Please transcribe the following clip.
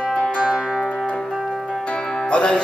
Hat ein